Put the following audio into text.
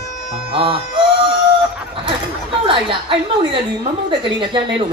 ဟာမှုတ်လာပြီလား။အဲ့မှုတ်နေတဲ့လူမမှုတ်တဲ့ကလေးနဲ့ပြန်လဲလို့။